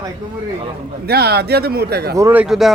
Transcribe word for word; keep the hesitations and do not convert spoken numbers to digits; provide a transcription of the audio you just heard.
না, দিয়া দেবো টাকা। গরুর একটু দেখা।